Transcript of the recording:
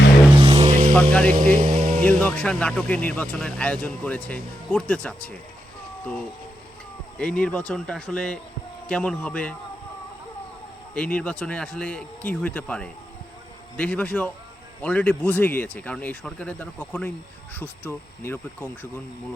সরকার একটি নীল নকশার নাটকের নির্বাচনের আয়োজন করেছে, করতে চাচ্ছে। তো এই নির্বাচনটা আসলে কেমন হবে, এই নির্বাচনে আসলে কি হইতে পারে, দেশবাসী অলরেডি বুঝে গিয়েছে। কারণ এই সরকারের দ্বারা কখনোই সুষ্ঠু, নিরপেক্ষ, অংশগ্রহণমূলক।